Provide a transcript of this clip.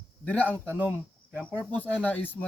Dira ang tanom. Kaya ang purpose ana is.